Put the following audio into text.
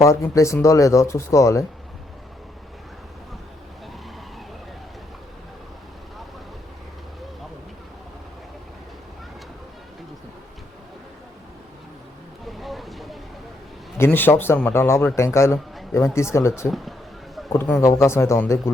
Parking place ఉందో లేదో చూసుకోవాలి. గిన్ని షాప్స్ అనమాట. లోపల టెంకాయలు ఏమైనా తీసుకెళ్ళొచ్చు, కొట్టుకునే అవకాశం అయితే ఉంది.